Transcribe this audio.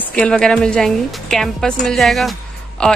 Scale वगैरह मिल जाएंगी, campus मिल जाएगा। और।